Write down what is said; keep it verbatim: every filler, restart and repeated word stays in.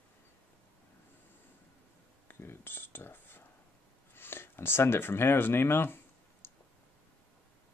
Good stuff. And send it from here as an email.